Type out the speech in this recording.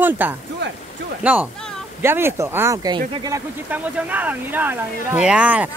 Punta. Sube, sube. No. ¿Ya ha visto? Ah, ok. Yo sé que la cuchi está emocionada, mírala, mírala. Mírala.